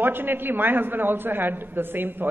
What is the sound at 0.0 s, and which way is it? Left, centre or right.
A man's voice, right.